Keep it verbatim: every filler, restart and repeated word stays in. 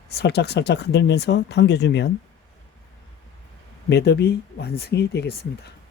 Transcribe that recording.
살짝살짝 흔들면서 당겨주면 매듭이 완성이 되겠습니다.